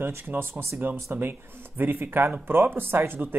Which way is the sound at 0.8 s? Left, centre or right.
Right.